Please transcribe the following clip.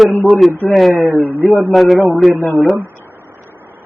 வரும்போது எத்தனை ஜீவாத்மாக்களும் உள்ளே இருந்தாங்களோ.